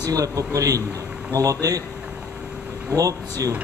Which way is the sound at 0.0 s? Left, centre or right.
Right.